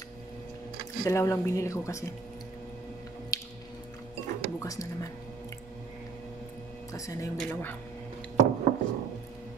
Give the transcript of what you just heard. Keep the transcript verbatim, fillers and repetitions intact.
Dalawa lang binili ko kasi. Bukas na naman. Kasi na yung dalawa.